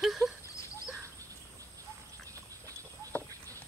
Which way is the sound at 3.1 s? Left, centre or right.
Centre.